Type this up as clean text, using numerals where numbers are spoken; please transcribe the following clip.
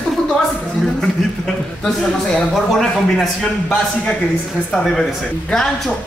Es un punto básico, ¿sí? Entonces, no sé, a lo mejor una combinación básica que dices, esta debe de ser. Gancho.